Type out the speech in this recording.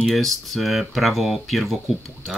Jest prawo pierwokupu. Tak?